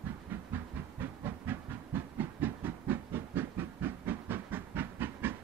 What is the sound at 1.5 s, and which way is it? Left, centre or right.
Train, right.